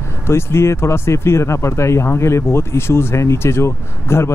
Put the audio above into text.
तो इसलिए थोड़ा सेफली रहना पड़ता है। यहाँ के लिए बहुत इश्यूज़ हैं नीचे जो घर।